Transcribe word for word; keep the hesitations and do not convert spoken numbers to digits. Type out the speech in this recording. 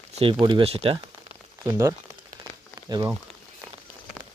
সেই পরিবেশ এটা সুন্দর এবং।